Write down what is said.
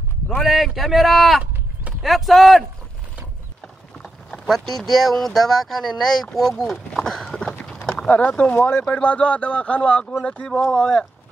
Rolling camera action. પતિ દેવ, હું દવાખાને નહીં પોગું. અરે તું મોડી પડીમાં જો, આ દવાખાનું આઘું નથી બહુ હવે.